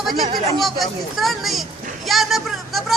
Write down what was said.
Руководитель области, страны. Я набрала.